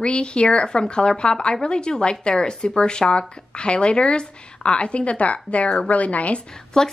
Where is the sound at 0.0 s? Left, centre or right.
Left.